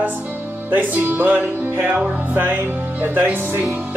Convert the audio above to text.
They see money, power, fame, and they see